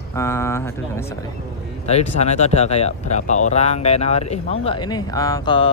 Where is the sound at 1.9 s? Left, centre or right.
Left.